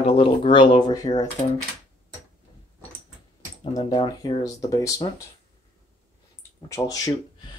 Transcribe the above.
A little grill over here, I think. And then down here is the basement, which I'll shoot.